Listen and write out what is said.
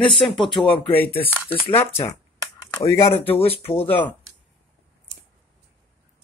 It's simple to upgrade this laptop. All you got to do is pull the